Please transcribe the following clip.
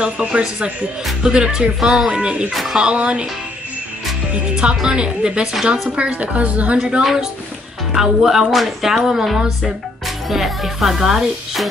Telephone purse is like you hook it up to your phone and then you can call on it. You can talk on it. The Betsey Johnson purse that costs $100. I wanted that one. My mom said that if I got it, she